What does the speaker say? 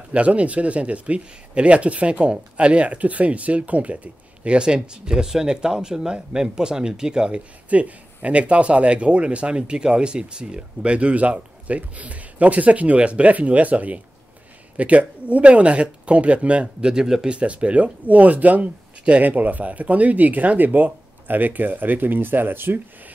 La zone industrielle de Saint-Esprit, elle est à toute fin utile complétée. Il reste un hectare, monsieur le maire? Même pas 100 000 pieds carrés. Tu sais, un hectare, ça a l'air gros, là, mais 100 000 pieds carrés, c'est petit, là. Ou bien 2 acres. Tu sais. Donc, c'est ça qui nous reste. Bref, il ne nous reste rien. Fait que, ou bien on arrête complètement de développer cet aspect-là, ou on se donne du terrain pour le faire. Fait qu'on a eu des grands débats avec le ministère là-dessus.